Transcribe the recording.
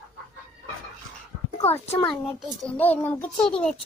കുറച്ച് മണ്ണിട്ടിട്ടുണ്ട്. ഇനി നമുക്ക് ചെടി വെച്ചു.